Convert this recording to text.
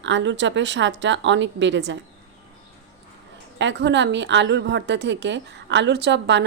আলুর চপের স্বাদটা অনেক বেড়ে যায়। এখন আমি আলুর ভর্তা থেকে আলুর চপ।